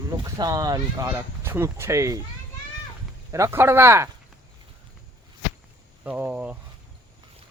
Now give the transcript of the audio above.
નુકસાનકારક છું છે રખડવા તો.